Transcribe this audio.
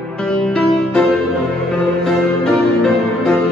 (no speech)